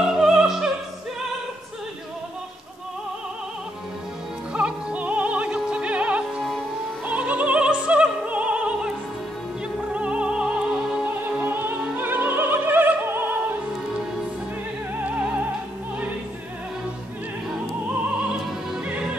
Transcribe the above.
В вашем сердце я нашла. Какой ответ? Одну суровость, неправда вам была небось, смиренной девушке.